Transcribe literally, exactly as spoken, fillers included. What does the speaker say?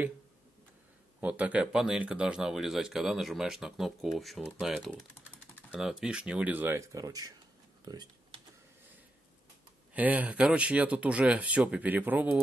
Вот такая панелька должна вылезать, когда нажимаешь на кнопку, в общем, вот на эту вот. Она вот, видишь, не вылезает, короче. То есть, э, короче, я тут уже все перепробовал.